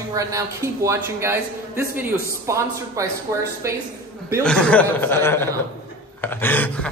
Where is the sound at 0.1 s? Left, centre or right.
Centre.